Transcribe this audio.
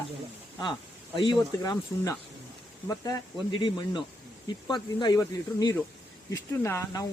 50 gram ಸುಣ್ಣ ಮತ್ತು ಒಂದಿಡೀ ಮಣ್ಣು, 20ರಿಂದ 50 ಲೀಟ್ರ್ ನೀರು. ಇಷ್ಟನ್ನ ನಾವು.